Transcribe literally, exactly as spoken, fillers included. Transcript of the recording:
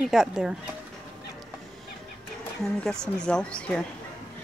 We got there. And we got some Zelfs here.